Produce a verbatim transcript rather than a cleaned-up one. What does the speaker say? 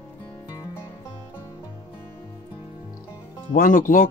One o'clock.